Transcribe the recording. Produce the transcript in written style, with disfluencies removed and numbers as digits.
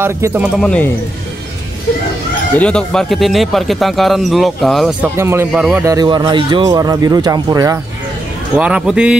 Parkit teman-teman nih. Jadi untuk parkit ini, parkit tangkaran lokal, stoknya melimpah ruah dari warna hijau, warna biru campur ya. Warna putih.